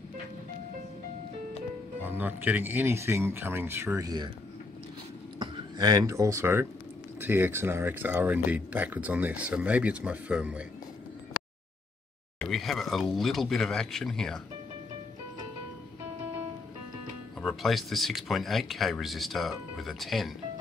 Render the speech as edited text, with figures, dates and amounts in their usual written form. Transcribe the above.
I'm not getting anything coming through here. And also, TX and RX are indeed backwards on this, so maybe it's my firmware. We have a little bit of action here. I've replaced the 6.8K resistor with a 10.